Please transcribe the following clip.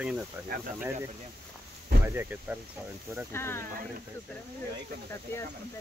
Y nos trajimos a Amelia. Amelia, ¿qué tal su aventura con su 36? Expectativas.